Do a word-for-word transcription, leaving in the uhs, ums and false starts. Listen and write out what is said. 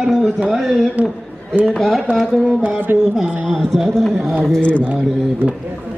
सहेको, एकाताको बाटोमा सधैँ अघि बढेको।